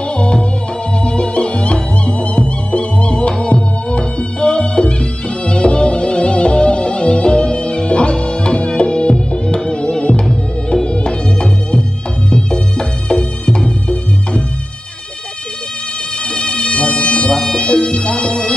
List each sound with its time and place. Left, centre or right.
0.0 s music: left
16.3 s music: left